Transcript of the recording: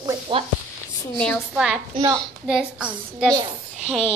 Wait, what? Snail slap. No, this hand.